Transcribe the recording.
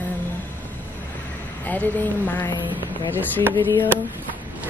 I'm editing my registry video.